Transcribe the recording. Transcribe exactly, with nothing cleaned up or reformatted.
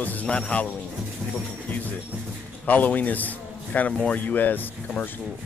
Is not Halloween. People confuse it. Halloween is kind of more U S commercial.